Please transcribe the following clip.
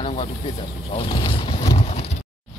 Vanenge vatopedza zvinhu zvavo zvese.